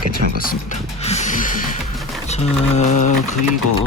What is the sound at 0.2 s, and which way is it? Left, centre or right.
Speech, right.